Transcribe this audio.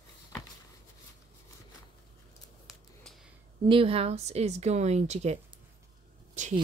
Newhouse is going to get 2.